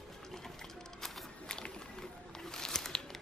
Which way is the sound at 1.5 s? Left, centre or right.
Centre.